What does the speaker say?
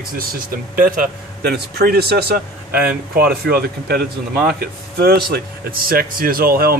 This system better than its predecessor and quite a few other competitors in the market. Firstly, it's sexy as all hell.